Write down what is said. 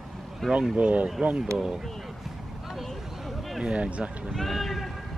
Wrong ball, wrong ball. Yeah, exactly, mate.